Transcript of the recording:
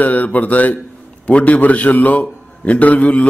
ఏర్పడతాయి. పోటీ పరీక్షల్లో, ఇంటర్వ్యూల్లో.